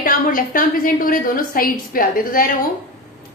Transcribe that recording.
Arm और left arm present हो रहे हैं, दोनों साइड्स पे आते हैं, तो जाहिर है वो।